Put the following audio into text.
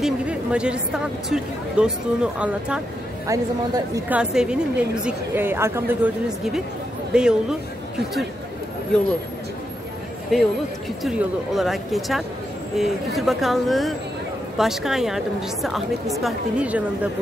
Dediğim gibi Macaristan Türk dostluğunu anlatan, aynı zamanda İKSV'nin ve müzik arkamda gördüğünüz gibi Beyoğlu Kültür Yolu, Beyoğlu Kültür Yolu olarak geçen Kültür Bakanlığı Başkan Yardımcısı Ahmet Misbah Demircan'ın da